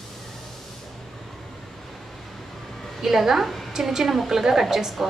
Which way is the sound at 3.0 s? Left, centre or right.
Centre.